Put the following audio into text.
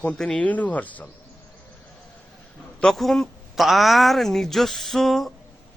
তিনি ইউনিভার্সাল, তখন তার নিজস্ব।